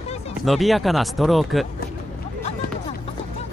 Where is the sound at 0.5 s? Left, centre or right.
Centre.